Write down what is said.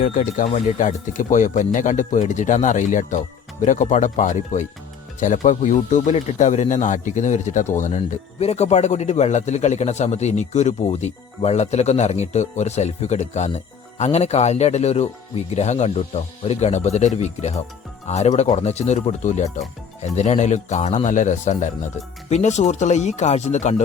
ഒക്കെ എടുക്കാൻ വേണ്ടിയിട്ട് അടുത്തേക്ക് പോയപ്പോൾ എന്നെ കണ്ട് പേടിച്ചിട്ടാന്ന് അറിയില്ല കേട്ടോ, ഇവരൊക്കെ പാടെ പാറിപ്പോയി. ചിലപ്പോൾ യൂട്യൂബിലിട്ടിട്ട് അവരെന്നെ നാട്ടിക്കുന്ന വിരിച്ചിട്ടാ തോന്നുന്നുണ്ട്. ഇവരൊക്കെ പാടെ കൂട്ടിയിട്ട് വെള്ളത്തിൽ കളിക്കണ സമയത്ത് എനിക്കൊരു പൂതി, വെള്ളത്തിലൊക്കെ ഒന്ന് ഇറങ്ങിയിട്ട് ഒരു സെൽഫി ഒക്കെ എടുക്കാന്ന്. അങ്ങനെ കാലിന്റെ ഇടയിലൊരു വിഗ്രഹം കണ്ടു കേട്ടോ, ഒരു ഗണപതിയുടെ ഒരു വിഗ്രഹം. ആരിവിടെ കുറഞ്ഞെച്ചെന്നൊരു പിടുത്തമില്ല കേട്ടോ. എന്തിനാണേലും കാണാൻ നല്ല രസമുണ്ടായിരുന്നത്. പിന്നെ സുഹൃത്തുക്കളെ, ഈ കാഴ്ച കണ്ടു.